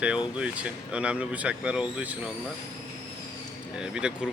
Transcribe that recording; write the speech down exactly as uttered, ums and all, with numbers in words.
Şey olduğu için, önemli bıçaklar olduğu için onlar. Ee, bir de kuru.